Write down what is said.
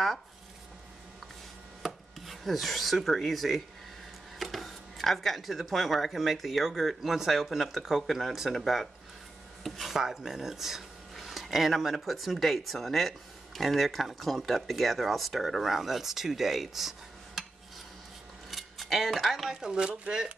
This is super easy. I've gotten to the point where I can make the yogurt once I open up the coconuts in about 5 minutes. And I'm going to put some dates on it, and they're kind of clumped up together. I'll stir it around. That's 2 dates. And I like a little bit.